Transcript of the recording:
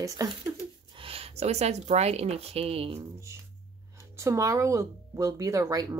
So it says bride in a cage. Tomorrow will be the right